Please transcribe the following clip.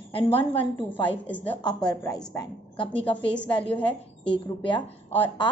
and 1125 is the upper price band. Company का face value है 1 रुपया और।